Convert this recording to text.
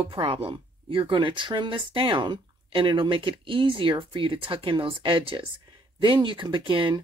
No problem. You're going to trim this down and it'll make it easier for you to tuck in those edges. Then you can begin